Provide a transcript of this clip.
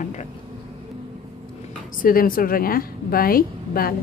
100. So இது என்ன சொல்கிறேங்க? By balance.